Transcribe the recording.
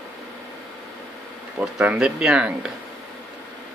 Portante bianca.